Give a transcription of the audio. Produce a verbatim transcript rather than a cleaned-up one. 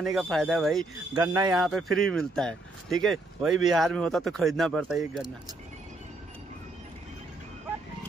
आने का फायदा है भाई, गन्ना यहाँ पे फ्री मिलता है, ठीक है। वही बिहार में होता तो खरीदना पड़ता है ये गन्ना।